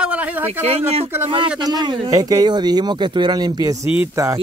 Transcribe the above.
Pequeña. Es que, hijo, dijimos que estuvieran limpiecitas.